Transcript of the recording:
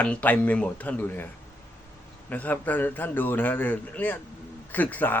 เต็มไปหมดท่านดูเนี่ย นะครับท่านดูนะฮะเนี่ย ศึกษา